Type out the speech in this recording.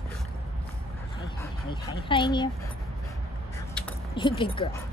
Hi, hi, hi, hi, hi. You big girl.